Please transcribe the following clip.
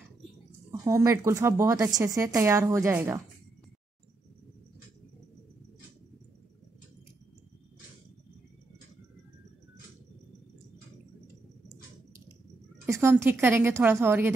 Homemade kulfa बहुत अच्छे से तैयार हो जाएगा। इसको हम ठीक करेंगे थोड़ा सा और। ये।